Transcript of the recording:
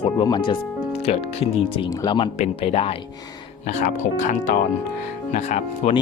ตว่ามันจะเกิดขึ้นจริง ๆ แล้วมันเป็นไปได้ นะครับ6ขั้นตอน นะครับวันนี้